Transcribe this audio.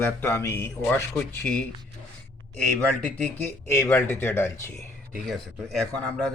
তো আমি ওয়াশ করছি, এই বালতি থেকে এই বালতিতে ডালছি, ঠিক আছে। তো এখন আমরা